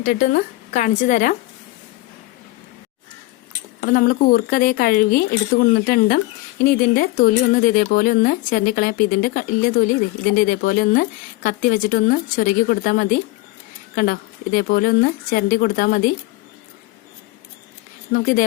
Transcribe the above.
ഇട്ടിട്ടൊന്ന് കാണിച്ചു തരാം. അപ്പം നമ്മൾ കൂർക്ക അതേ കഴുകി എടുത്തു കൊണ്ടിട്ടുണ്ട്. ഇനി ഇതിന്റെ തൊലി ഒന്ന് ഇതേപോലെ ഒന്ന് ചിരണ്ടി കളയാം. അപ്പം ഇതിന്റെ ഇല്ല തൊലി ഇതിന്റെ ഇതേപോലെ ഒന്ന് കത്തി വെച്ചിട്ടൊന്ന് ചുരുക്കി കൊടുത്താൽ മതി. കണ്ടോ, ഇതേപോലെ ഒന്ന് ചിരണ്ടി കൊടുത്താൽ മതി. നമുക്ക്.